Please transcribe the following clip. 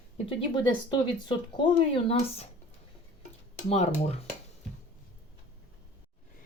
І тоді буде 100% у нас мармур.